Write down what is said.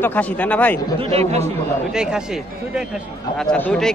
তো খাসি, তাই না ভাই? দুইটাই খাসি। দুইটাই খাসি। দুইটাই খাসি। আচ্ছা, দুইটাই।